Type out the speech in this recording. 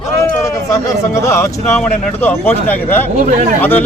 ಉತ್ಪಾದಕರ ಸಹಕಾರ ಸಂಘದ ಚುನಾವಣೆ ನಡೆದು ಘೋಷಣೆ ಆಗಿದೆ. ಅದರಲ್ಲಿ.